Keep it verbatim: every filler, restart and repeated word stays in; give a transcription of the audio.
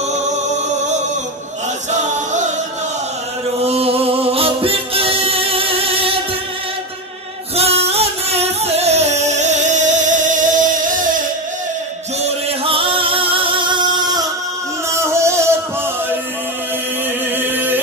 अज़ादारों। अभी कैद खाने से जो रिहा न हो पाई।